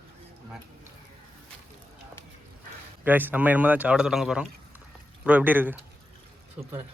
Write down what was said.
Guys, நம்ம இனிமேல் தான் சாப்பிட தொடங்க போகிறோம். ப்ரோ, எப்படி இருக்குது? சூப்பர்.